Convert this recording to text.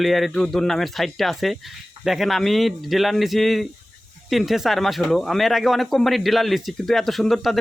একটু দুর্নামের সাইডটা আছে। দেখেন, আমি ডিলার নিছি 3 থেকে 4 মাস হলো। আমি এর আগে অনেক কোম্পানির ডিলার নিচ্ছি, কিন্তু এত সুন্দর তাদের।